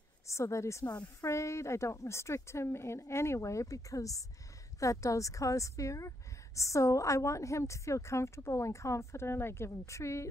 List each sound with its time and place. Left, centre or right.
0.3 s a woman's voice: left